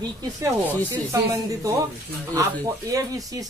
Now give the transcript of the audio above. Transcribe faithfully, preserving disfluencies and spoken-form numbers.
B किससे हो, सी से संबंधित हो। आपको A B C.